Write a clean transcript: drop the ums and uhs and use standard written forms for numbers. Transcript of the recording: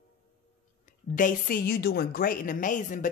They see you doing great and amazing, but